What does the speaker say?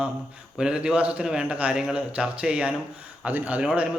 പുനരധിവാസത്തിന് വേണ്ട കാര്യങ്ങൾ ചർച്ച ചെയ്യാനും അതിനോടനുബന്ധിച്ച്.